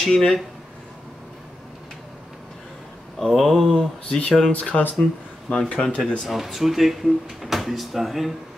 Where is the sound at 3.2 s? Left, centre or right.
Centre.